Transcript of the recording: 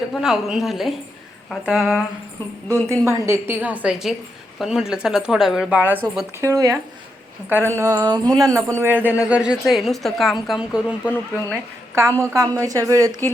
ते पण आवरून झाले. आता 2-3 भांडे ती घासायची, पण म्हटलं चला थोडा वेळ बाळासोबत खेळूया, कारण मुलांना पण वेळ देणं गरजेचं आहे. नुसतं काम काम करून पण उपयोग नाही. कामं कामाच्या वेळेत केली.